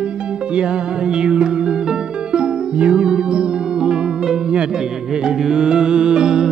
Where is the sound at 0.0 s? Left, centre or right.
Right.